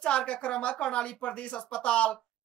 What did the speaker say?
उपचारका क्रममा कर्णाली प्रदेश अस्पताल।